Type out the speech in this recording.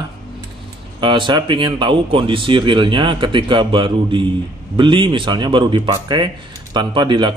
Saya ingin tahu kondisi realnya ketika baru dibeli, misalnya baru dipakai tanpa dilakukan.